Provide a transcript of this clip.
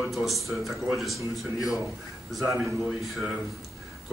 Također subvencionirao zamjenu ovih.